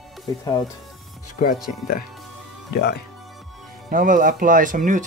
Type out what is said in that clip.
without scratching the die. Now we'll apply some new